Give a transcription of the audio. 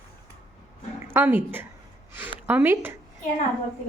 Amit. Amit. येणार वरती.